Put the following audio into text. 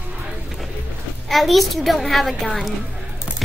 At least you don't have a gun.